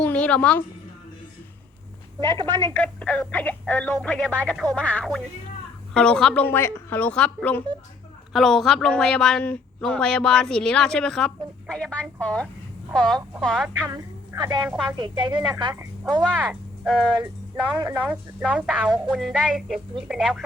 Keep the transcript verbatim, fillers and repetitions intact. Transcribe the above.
รุ่งนี้เหรอมั้ง แล้วชาวบ้านนั้นก็เออพยาเออโรงพยาบาลก็โทรมาหาคุณ ฮัลโหลครับโรงพยฮัลโหลครับโรง ฮัลโหลครับโรงพยาบาลโรงพยาบาลศิริราชใช่ไหมครับ พยาบาลขอขอขอทำแสดงความเสียใจด้วยนะคะ เพราะว่าเออน้องน้องน้องสาวของคุณได้เสียชีวิตไปแล้วค่ะ